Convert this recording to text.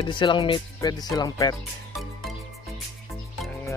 Pwede silang meat, pwede silang pet.